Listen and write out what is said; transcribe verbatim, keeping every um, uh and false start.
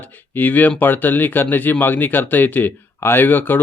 E V M पडताळणी करण्याची मागणी करता येते. आयोगाकडून.